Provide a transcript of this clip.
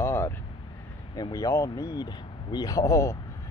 God. And we all